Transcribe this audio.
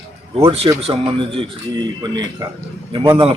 Road safety సంబంధించి ఈ కొన్ని నిబంధనలు.